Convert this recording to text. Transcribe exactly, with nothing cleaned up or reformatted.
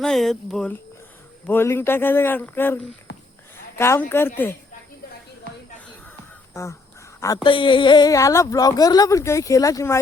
नाही येत ball, bowling टाकायचं काम कर काम करते. हा. आता ये- ये- याला ब्लॉगरला पण काही खेळाची माहिती.